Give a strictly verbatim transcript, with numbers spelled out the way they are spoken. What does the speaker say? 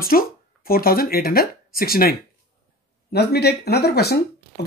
To four thousand eight hundred sixty-nine. Now let me take another question.